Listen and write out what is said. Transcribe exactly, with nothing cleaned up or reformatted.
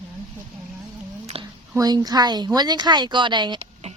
หัวยิงไข่หัวยิงไข่ก็ได้.